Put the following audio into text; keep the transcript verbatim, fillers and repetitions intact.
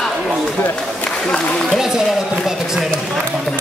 Ja näin saadaan ottelu päätökseen.